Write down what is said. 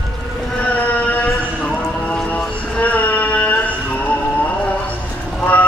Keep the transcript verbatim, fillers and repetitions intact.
Jesús, Jesús.